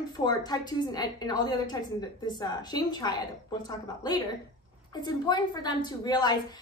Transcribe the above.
For type 2s and all the other types in this shame triad that we'll talk about later, it's important for them to realize